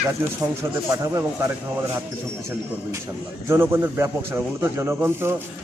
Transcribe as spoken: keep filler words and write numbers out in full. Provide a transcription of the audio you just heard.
জাতীয় সংসদে পাঠাবো এবং তারেক রহমানের হাতকে শক্তিশালী করবো ইনশাল্লাহ। জনগণের ব্যাপক সাড়া, মূলত জনগণ তো।